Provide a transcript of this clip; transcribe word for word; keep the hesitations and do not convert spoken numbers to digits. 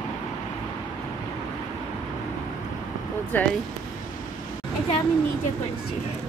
তো যাই, এটা আমি নিজে করেছি।